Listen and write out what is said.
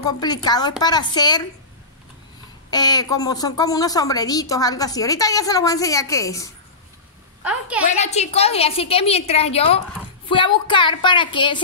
Complicado, es para hacer como son como unos sombreritos, algo así. Ahorita ya se los voy a enseñar qué es. Okay. Bueno, chicos, y así que mientras yo fui a buscar para qué se